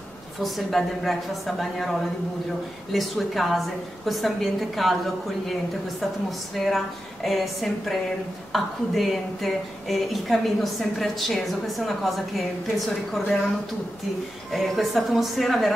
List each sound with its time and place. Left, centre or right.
0.4 s a woman's voice: centre
6.5 s a woman's voice: centre
14.5 s a woman's voice: centre